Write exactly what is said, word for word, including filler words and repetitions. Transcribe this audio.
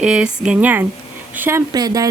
Is ganyan. Syempre, dahil